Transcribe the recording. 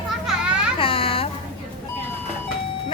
ครับ